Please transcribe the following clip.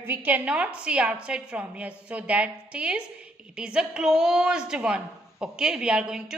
We cannot see outside from here. So that is, it is a closed one. Okay, we are going to